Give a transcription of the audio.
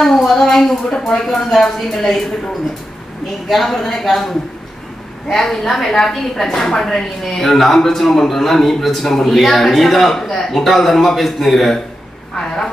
உத வாங்கி உங்ககிட்ட பொழைக்கணுங்கிற அவசியம் இல்லை, இருக்கட்டும் விடுங்க. நீங்க கிளம்புறதுனே கிளம்புங்க. தேவையில்லாம எல்லாத்தையும் நீ பிரச்சனை பண்ற நீனு. நான் பிரச்சனை பண்றேன்னா நீ பிரச்சனை பண்றியா? நீ தான் முட்டாள்தனமா பேசுனுங்கிற. அதெல்லாம்.